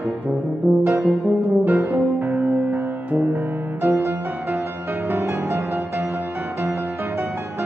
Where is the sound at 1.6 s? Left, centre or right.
Right.